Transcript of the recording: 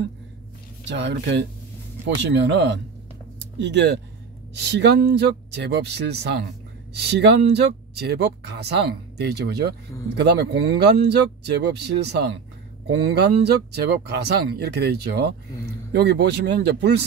자, 이렇게 보시면은 이게 시간적 제법 실상, 시간적 제법 가상 돼 있죠, 그죠? 그 다음에 공간적 제법 실상, 공간적 제법 가상 이렇게 돼 있죠. 여기 보시면 이제